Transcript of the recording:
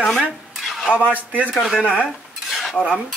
हमें अब आंच तेज कर देना है और हम।